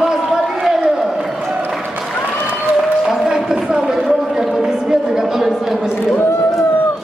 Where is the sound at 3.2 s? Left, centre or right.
Centre.